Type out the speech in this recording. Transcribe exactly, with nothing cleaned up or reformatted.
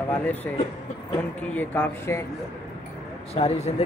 हवाले से उनकी ये काविशें सारी ज़िंदगी।